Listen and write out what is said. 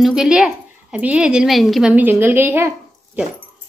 के लिए। अभी ये दिन में इनकी मम्मी जंगल गई है। चलो।